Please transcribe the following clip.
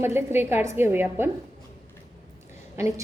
मधले 3 कार्ड्स घेऊया आपण आणि.